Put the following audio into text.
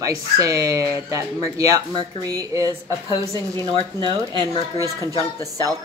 I said that, Mercury is opposing the North Node and Mercury is conjunct the South.